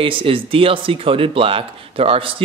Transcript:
Case is DLC coated black. There are steel